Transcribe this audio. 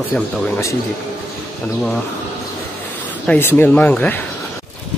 ꯌꯥꯝ ꯇꯧꯋꯦ ꯉꯁꯤꯗꯤ꯫ ꯑꯗꯨꯒ ꯑꯩ ꯁ꯭ꯃꯦꯜ ꯃꯥꯡꯈ꯭ꯔꯦ꯫